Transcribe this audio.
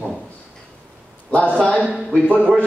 Points. Last time, we put worship.